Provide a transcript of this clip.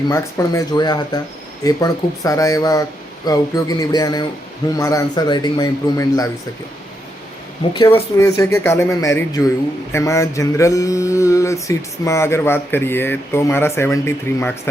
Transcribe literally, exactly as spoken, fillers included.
Marks પણ મેં જોયા હતા, એ પણ ખૂબ સારા એવા અ, ઉપયોગી નીવડ્યા અને હું મારા આન્સર રાઇટિંગમાં ઇમ્પ્રુવમેન્ટ લાવી શક્યો. મુખ્ય વસ્તુ એ છે કે કાલે મેં મેરિટ જોયું, એમાં જનરલ સીટ્સમાં અગર વાત કરીએ તો મારા seventy three marks.